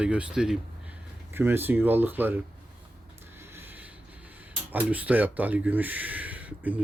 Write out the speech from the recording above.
Göstereyim. Kümesin yuvalıkları. Ali Usta yaptı. Ali Gümüş. Ünlü.